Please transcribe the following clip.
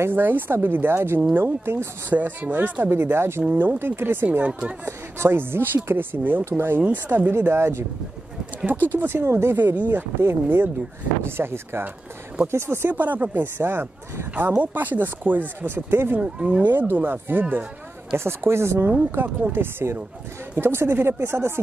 Mas na estabilidade não tem sucesso, na estabilidade não tem crescimento. Só existe crescimento na instabilidade. Por que que você não deveria ter medo de se arriscar? Porque se você parar para pensar, a maior parte das coisas que você teve medo na vida, essas coisas nunca aconteceram. Então você deveria pensar da